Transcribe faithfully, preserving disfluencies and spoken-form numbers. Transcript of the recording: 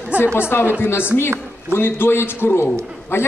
Це поставити на сміх, вони доять корову. А я